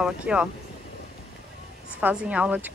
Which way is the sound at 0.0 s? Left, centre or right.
Centre.